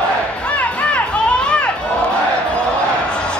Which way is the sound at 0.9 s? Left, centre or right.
Centre.